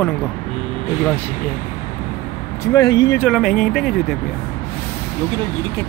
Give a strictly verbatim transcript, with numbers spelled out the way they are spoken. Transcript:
오는 거. 음. 여기 방식. 예. 중간에서 이인 일조려면 앵앵이 당겨줘야 되고요. 여기를 이렇게.